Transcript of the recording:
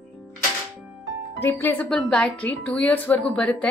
Replaceable battery 2 ಇಯರ್ಸ್ವರೆಗೂ ಬರುತ್ತೆ.